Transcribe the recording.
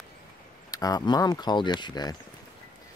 Mom called yesterday.